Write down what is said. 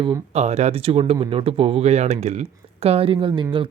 ആരാധിച്ചുകൊണ്ട് മുന്നോട്ട് പോവുകയാണെങ്കിൽ കാര്യങ്ങൾ നിങ്ങൾക്ക്.